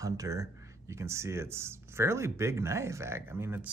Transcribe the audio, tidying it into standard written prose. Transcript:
Hunter. You can see it's fairly big knife. I mean, it's